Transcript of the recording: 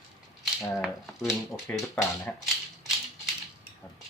ปืนโอเคหรือเปล่านะฮะ ครับ